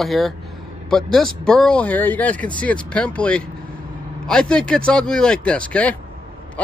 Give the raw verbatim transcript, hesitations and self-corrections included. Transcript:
Here, but this burl here, you guys can see it's pimply. I think it's ugly like this, okay?